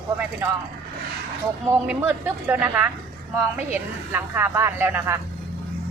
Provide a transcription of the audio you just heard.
พ่อแม่พี่น้อง6 โมงนี่มืดตึ๊บแล้วนะคะ มองไม่เห็นหลังคาบ้านแล้วนะคะ